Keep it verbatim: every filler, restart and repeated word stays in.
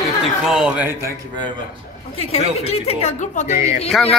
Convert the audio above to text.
Fifty-four, mate. Thank you very much. Okay, can we quickly take a group photo with him? Come, come.